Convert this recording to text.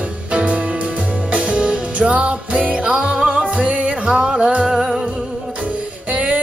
Drop me off in Harlem.